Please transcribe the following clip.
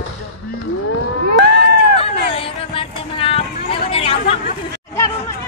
Dari abang.